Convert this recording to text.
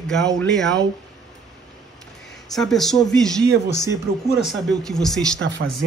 Legal, leal. Se a pessoa vigia você, procura saber o que você está fazendo.